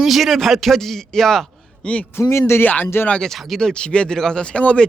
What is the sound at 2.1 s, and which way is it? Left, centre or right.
Speech, left.